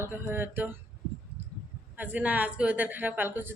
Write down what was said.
কালকে হয়তো, আজকে না, আজকে ওয়েদার খারাপ, কালকে।